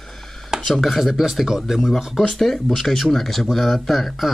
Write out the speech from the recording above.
Son cajas de plástico de muy bajo coste, buscáis una que se pueda adaptar a